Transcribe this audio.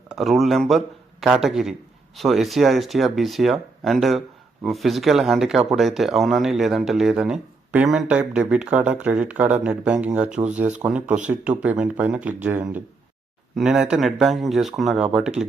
Roll number, category, so ఎస్సీయా, ఎస్టీయా, బీసీయా and physical handicapped అయితే అవునని, లేదంటే లేదని. Payment type debit కార్డా, credit కార్డా, net banking చూస్ చేసుకొని proceed to payment పైన క్లిక్ చేయండి. నేనైతే నెట్ బ్యాంకింగ్ చేసుకున్నా కాబట్టి క్లిక్.